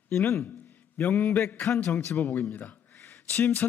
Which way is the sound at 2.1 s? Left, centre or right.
Left.